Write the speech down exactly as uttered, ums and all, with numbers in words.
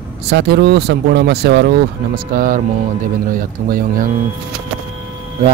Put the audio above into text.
साथीहरू सम्पूर्णमा सेवारो नमस्कार, म देवेन्द्र याक्थुङबा योङह्याङ। र।